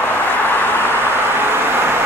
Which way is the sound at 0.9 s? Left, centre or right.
Right.